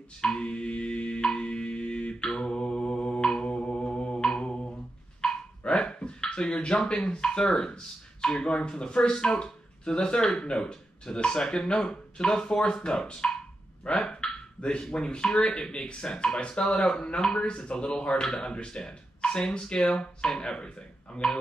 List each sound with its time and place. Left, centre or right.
0.2 s music: left
3.4 s mantra: left
5.2 s dog: left
5.6 s a sound: left
6.9 s speech: left